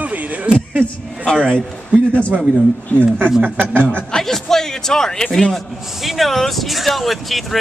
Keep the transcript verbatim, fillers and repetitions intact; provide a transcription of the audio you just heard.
Movie, dude. All right. We did, that's why we don't, you know, no. I just play guitar. If he, You know what? he knows, he's dealt with Keith.